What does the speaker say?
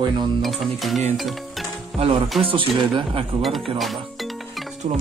Poi non fa mica niente. Allora, questo si vede? Ecco, guarda che roba. Se tu lo